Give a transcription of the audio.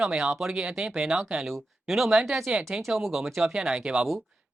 တော်မယ်ဟာပေါ်တူဂီအသင်းဘယ်နောက်ခံလူနူနိုမန်တက်စ်ရဲ့ထိန်းချုပ်မှုကိုမကျော်ဖြတ်နိုင်ခဲ့ပါဘူး။